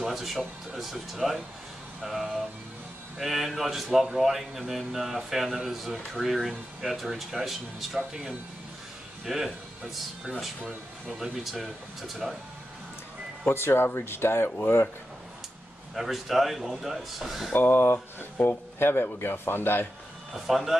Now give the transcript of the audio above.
Has a shop as of today. And I just loved riding, and then found that it was a career in outdoor education and instructing, and yeah, that's pretty much what led me to today. What's your average day at work? Average day, long days. Oh, well, how about we go a fun day? A fun day?